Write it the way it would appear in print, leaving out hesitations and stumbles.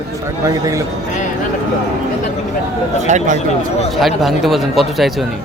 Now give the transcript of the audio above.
60 ভাঙিতে গেলে 60 ভাঙতে বলছে। 60 ভাঙতে বলছেন, কত চাইছে উনি?